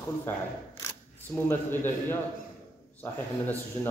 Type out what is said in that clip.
فعال. التسممات الغذائية صحيح أننا سجلنا.